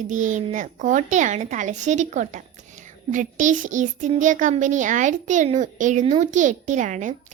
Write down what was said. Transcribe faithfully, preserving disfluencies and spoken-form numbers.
ചെയ്യുന്ന കോട്ടയാണ് തലശ്ശേരി കോട്ട. British east India company ആയിരത്തി എണ്ണൂ എഴുന്നൂറ്റി എട്ടിലാണ്.